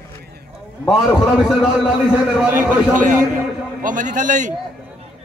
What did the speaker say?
مہر خرم شہزاد لالی صاحب، مہربانی، خوش آمدید۔ او منجی تھلے ہی۔